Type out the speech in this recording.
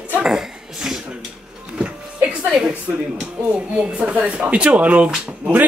エクストリーム。エクストリーム。おお、もうぐさぐさですか。一応ブレ